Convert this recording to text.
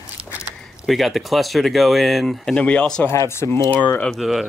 We got the cluster to go in, and then we also have some more of the